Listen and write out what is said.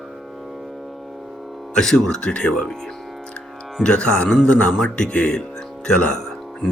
अशी वृत्ती ठेवावी. ज्याचा आनंद नामात टिकेल त्याला.